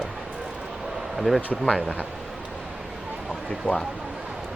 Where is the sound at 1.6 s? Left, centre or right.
Centre.